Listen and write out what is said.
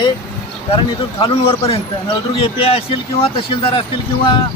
कारण इथून खालून वरपर्यंत नळदुर्ग API असेल किंवा तहसीलदार असतील किंवा.